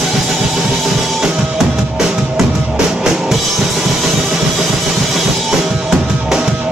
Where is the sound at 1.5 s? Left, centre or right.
Right.